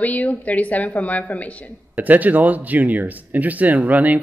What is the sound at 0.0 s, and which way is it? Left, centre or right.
A woman's voice, left.